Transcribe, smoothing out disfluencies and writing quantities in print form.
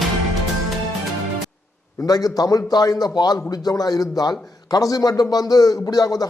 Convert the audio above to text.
இன்றைக்கு தமிழ் தாய் இந்த பால் குடித்தவனா இருந்தால் கடைசி மட்டும் வந்து இப்படியாக வந்து.